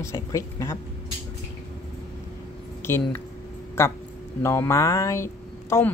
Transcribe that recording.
ใส่พริกนะครับ กิน กับหน่อไม้ต้ม